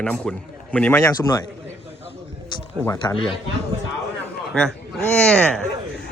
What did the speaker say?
น้ำขุนมื้อนี้มาย่างซุ่มหน่อย โอ้มาทานเรื่อง นะนี่